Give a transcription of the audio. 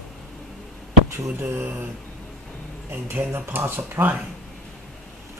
to the antenna power supply.